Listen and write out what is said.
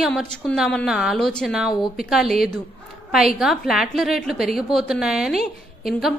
అమర్చుకుందామన్న ఆలోచన, ఓపిక లేదు. పైగా ఫ్లాట్ల రేట్లు పెరిగిపోతున్నాయని ఇన్కమ్.